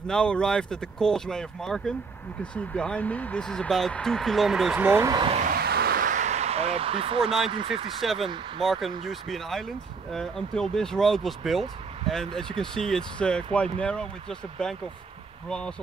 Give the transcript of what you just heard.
Now arrived at the causeway of Marken. You can see it behind me. This is about 2 kilometers long. Before 1957, Marken used to be an island until this road was built. And as you can see, it's quite narrow with just a bank of grass.